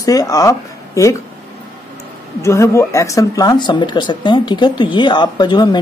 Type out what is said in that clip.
से आप एक जो है वो action plan submit कर सकते हैं, ठीक है। तो ये आपका जो है।